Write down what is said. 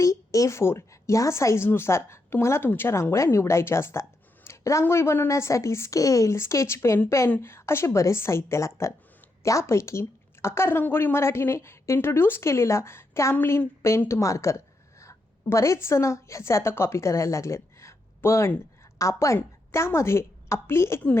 A4 ह्या साईजनुसार तुम्हाला तुमच्या रांगोळ्या निवडायच्या असतात. रांगोळी बनवण्यासाठी scale, sketch pen, pen असे बरेच साहित्य लागतात. त्यापैकी आकार रांगोळी मराठीने इंट्रोड्यूस केलेला कॅमलिन पेंट मार्कर बरेच जण ह्याचे आता कॉपी करायला लागलेत, पण आपण त्यामध्ये आपली एक.